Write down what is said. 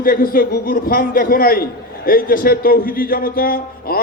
দেখেছো, গুগুর ফান দেখো নাই। এই দেশের তৌহিদি জনতা।